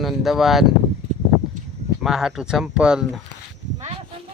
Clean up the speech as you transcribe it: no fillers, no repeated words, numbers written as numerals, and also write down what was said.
દવા, માં હાટું ચંપલ.